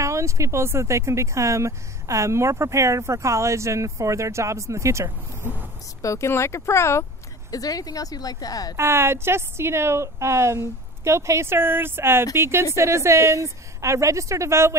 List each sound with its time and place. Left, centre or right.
0.0 s speech: right
5.4 s speech: right
6.0 s speech: left
7.5 s speech: left
8.7 s a woman's voice: right